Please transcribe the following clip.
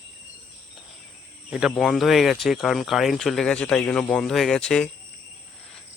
এটা বন্ধ হয়ে গেছে, কারণ কারেন্ট চলে গেছে, তাই জন্য বন্ধ হয়ে গেছে।